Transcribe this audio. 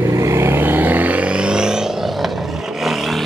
(no speech)